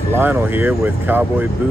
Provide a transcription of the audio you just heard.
Lionel here with Cowboy